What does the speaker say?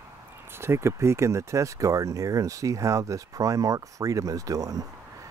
Let's take a peek in the test garden here and see how this Primark Freedom is doing.